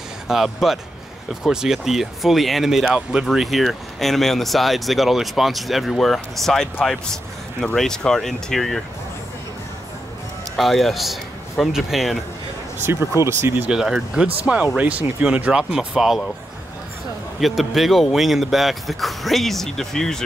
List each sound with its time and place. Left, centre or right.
0.3 s speech: centre
10.5 s speech: centre
12.8 s speech: right
13.7 s speech: centre
17.4 s speech: centre